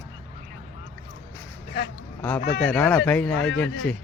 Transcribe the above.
આ બધા રાણાભાઈના એજન્ટ છે.